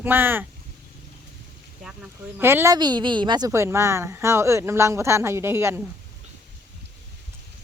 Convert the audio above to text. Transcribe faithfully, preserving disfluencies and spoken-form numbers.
มา ยักน้ำเคยมา เห็นแล้ววีวีมาสุเพิ่นมานะเฮาเอิดน้ำลังบ่ทันเฮาอยู่ในเฮือน